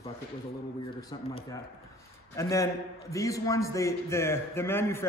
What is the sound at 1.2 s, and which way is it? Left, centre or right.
A man's voice, left.